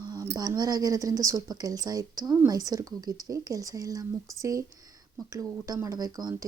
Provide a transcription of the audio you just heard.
ಭಾನುವಾರ ಆಗಿರೋದ್ರಿಂದ ಸ್ವಲ್ಪ ಕೆಲಸ ಇತ್ತು, ಮೈಸೂರಿಗೆ ಹೋಗಿದ್ವಿ. ಕೆಲಸ ಎಲ್ಲ ಮುಗಿಸಿ ಮಕ್ಕಳು ಊಟ ಮಾಡಬೇಕು ಅಂತ.